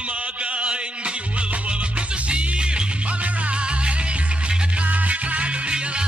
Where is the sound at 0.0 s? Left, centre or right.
Right.